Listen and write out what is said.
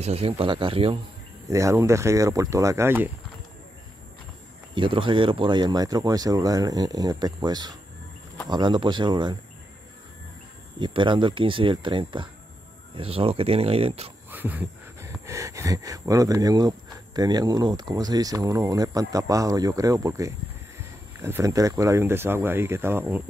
Para Carrión. Y dejaron un jeguero por toda la calle. Y otro jeguero por ahí. El maestro con el celular en el pescuezo. Hablando por celular. Y esperando el 15 y el 30. Esos son los que tienen ahí dentro. Bueno, tenían uno, ¿cómo se dice? Uno espantapájaros, yo creo, porque al frente de la escuela había un desagüe ahí que estaba.